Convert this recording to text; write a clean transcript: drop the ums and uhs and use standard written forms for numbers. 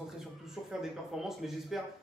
Surtout sur faire des performances, mais j'espère.